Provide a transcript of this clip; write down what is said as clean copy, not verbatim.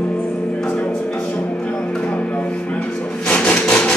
Vi ska också bli tjocka, kalla och som.